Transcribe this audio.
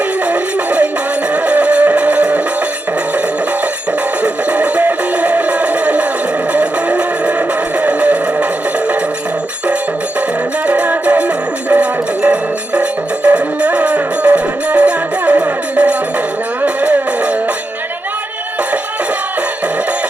ಊರಿನ ಪೈಲ್ವಾನ. ತ್ಯಾಗ ಮಾಡಿದ.